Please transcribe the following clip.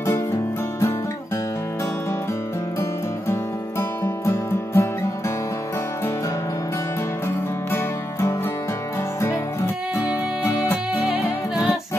Las penas.